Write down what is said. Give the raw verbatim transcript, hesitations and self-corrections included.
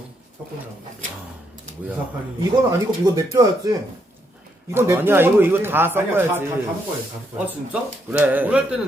섞은 다음에. 뭐야. 무사카니. 이건 아니고 이거 냅둬야지. 이건 냅두고 아니야, 이거 이거 다 섞어야지. 아니야, 다, 다, 다 섞어야 돼. 다 섞어야 돼. 아, 진짜? 그래. 물 할 때는.